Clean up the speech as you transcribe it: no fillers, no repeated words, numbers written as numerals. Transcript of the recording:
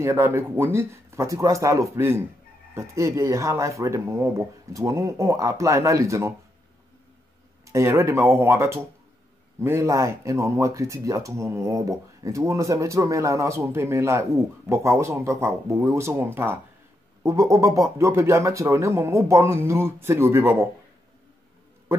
Yɛ da mɛku oni particular style of playing, but ebi ɛyɛ high life rhythm no wɔbɔ, nti wɔn ɔ apply knowledge no, ɛyɛ rhythm ɛwɔ hɔ wabɛto main line, ɛna ɔno acreate bi ato ho no wɔbɔ. Nti wɔn no sɛ mɛkyerɛ main line na so wɔmpɛ main line wo bɔ kwa, wo sɛ wɔmpɛ kwa, bɔ wei wo sɛ wɔmpɛ a, wobɛbɔ deɛ ɔpɛ bi a mɛkyerɛ wo, na mmom wobɔ no nnuru sɛdeɛ obi bɛbɔ.